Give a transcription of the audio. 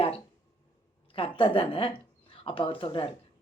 யார்? கர்த்தர் தானே. அப்போ அவர் சொல்றாரு.